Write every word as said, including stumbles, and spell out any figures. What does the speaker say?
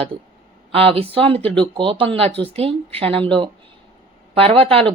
ఆ విశ్వామిత్రుడు కోపంగా చూస్తే క్షణంలో పర్వతాలు.